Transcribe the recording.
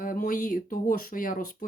Мої, того, що я розповіла.